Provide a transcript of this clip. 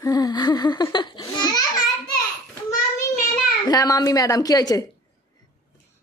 হ্যাঁ mummy madam, কি হয়েছে?